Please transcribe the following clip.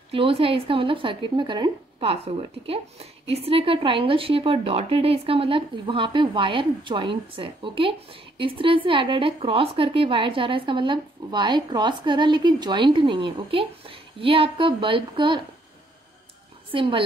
Close है इसका मतलब सर्किट में करंट पास होगा, ठीक है। इस तरह का ट्रायंगल शेप और डॉटेड है, इसका मतलब वहां पे वायर जॉइंट्स है, ओके। इस तरह से एडेड है, क्रॉस करके वायर जा रहा है, इसका मतलब वायर क्रॉस कर रहा है लेकिन जॉइंट नहीं है, ओके। ये आपका बल्ब का सिंबल।